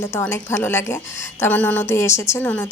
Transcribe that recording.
তো অনেক ভালো লাগে। তো আমার ননদই এসেছে, ননদ।